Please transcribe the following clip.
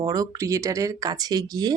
বড় ক্রিয়েটারের কাছে গিয়ে।